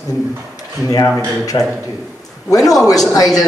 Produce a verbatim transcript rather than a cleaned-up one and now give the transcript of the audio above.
in, in the army that attracted you? When I was eighteen.